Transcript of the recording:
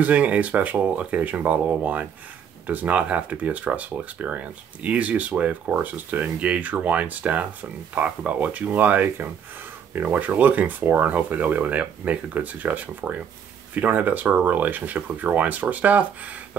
Choosing a special occasion bottle of wine does not have to be a stressful experience. The easiest way, of course, is to engage your wine staff and talk about what you like and what you're looking for, and hopefully they'll be able to make a good suggestion for you. If you don't have that sort of relationship with your wine store staff,